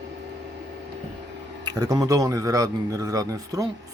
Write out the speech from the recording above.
Рекомендований зарядний розрядний струм.